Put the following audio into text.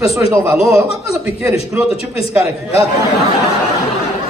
Pessoas dão valor, é uma coisa pequena, escrota, tipo esse cara aqui, tá?